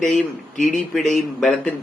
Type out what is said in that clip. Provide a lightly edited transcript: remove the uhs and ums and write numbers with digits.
TDPയുടെയും ബലത്തിൻ.